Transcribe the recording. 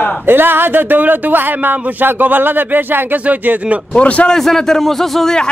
Ilaa hadda dawladdu waxay maamushaa gobollada beesha aan ka soo jeedno. War shalay Senator Muuse Suudiya.